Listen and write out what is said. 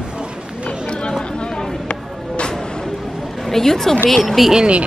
And you too big to be in it.